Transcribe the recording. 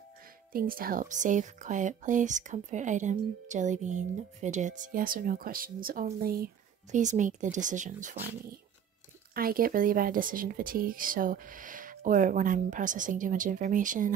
Things to help: safe, quiet place, comfort item, jelly bean, fidgets, yes or no questions only. Please make the decisions for me. I get really bad decision fatigue, so, or when I'm processing too much information,